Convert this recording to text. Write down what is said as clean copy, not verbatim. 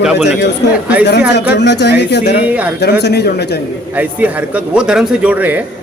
क्या बोलना चाहेंगे उसको? किस धर्म से आप जोड़ना चाहेंगे, क्या धर्म से नहीं जोड़ना चाहेंगे? ऐसी हरकत वो धर्म से जोड़ रहे हैं।